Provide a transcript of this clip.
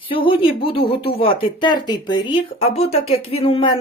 Сьогодні буду готувати тертий пиріг, або так як він у мене.